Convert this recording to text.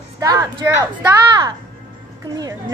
Stop, Gerald. Stop. Come here.